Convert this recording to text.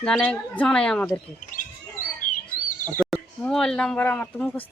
জানাই আমাদেরকে। Mobile number আমার তো মুখস্থ।